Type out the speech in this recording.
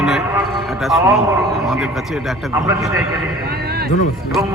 একটা সুনাম, আমাদের কাছে এটা একটা গর্বের। ধন্যবাদ।